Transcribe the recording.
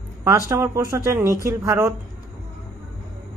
5 নম্বর প্রশ্ন হচ্ছে নিখিল ভারত।